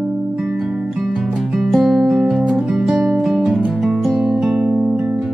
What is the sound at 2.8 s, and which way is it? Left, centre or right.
Music, centre.